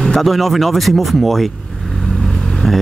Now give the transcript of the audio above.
Tá 299, esse mofo morre.